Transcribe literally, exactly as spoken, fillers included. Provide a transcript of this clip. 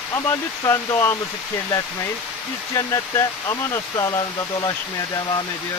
Ama lütfen doğamızı kirletmeyin. Biz cennette Amanos Dağları'nda dolaşmaya devam ediyoruz.